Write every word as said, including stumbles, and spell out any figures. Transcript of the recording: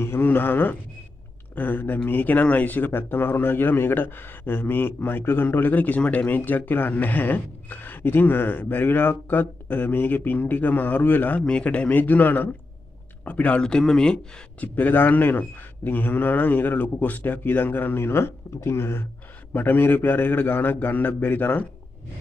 එහෙම වුණාම දැන් මේකේ නම් I C එක පැත්ත මාරුණා කියලා මේකට මේ මයික්‍රෝ කන්ට්‍රෝලර් එකට කිසිම ඩැමේජ් එකක් වෙලා නැහැ. ඉතින් බැරි වෙලාවක්වත් මේකේ පින් ටික මාරු වෙලා මේක ඩැමේජ් වුණා නම් අපිට අලුතෙන්ම මේ චිප් එක දාන්න වෙනවා. ඉතින් එහෙම වුණා නම් ඒකට ලොකු කොස්ට් එකක් වියදම් කරන්න වෙනවා. ඉතින් මට මේ රිපෙයාර් එකට ගාණක් ගන්නත් බැරි තරම්.